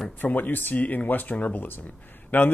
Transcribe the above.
From what you see in Western herbalism. Now, in